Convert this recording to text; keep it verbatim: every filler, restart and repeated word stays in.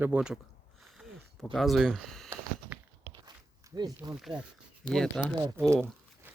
Грибочок. Показую. Дивись, вон третій. Є, та? О,